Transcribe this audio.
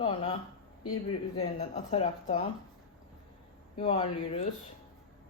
Sonra birbiri üzerinden ataraktan yuvarlıyoruz.